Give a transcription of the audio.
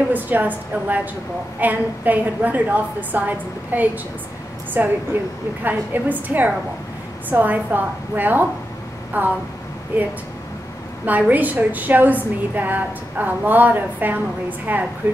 It was just illegible, and they had run it off the sides of the pages. So you kind of, it was terrible. So I thought, well, my research shows me that a lot of families had.